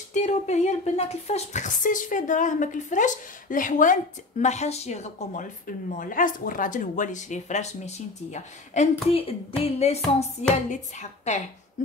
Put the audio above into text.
ديروا به يا البنات الفراش؟ تخصيش فيه دراهمك الفراش. الحوانت ما حاش يغلقوا مول العرس، والراجل هو اللي يشري فراش ماشي نتيا. انتي دي l'essentiel اللي تسحقيه.